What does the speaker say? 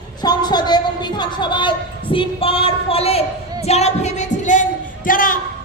সংসদে এবং বিধানসভায় সিট পাওয়ার ফলে যারা ভেবেছিলেন, যারা